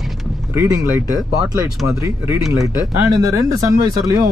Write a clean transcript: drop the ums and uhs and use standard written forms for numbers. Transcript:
Reading light, spot lights மாதிரி reading light. And இந்த ரெண்டு சன்வைசர்லையும்